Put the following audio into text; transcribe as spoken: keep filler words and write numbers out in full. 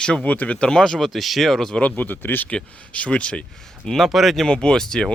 Якщо ви будете відтормажувати, ще розворот буде трішки швидший. На передньому мості.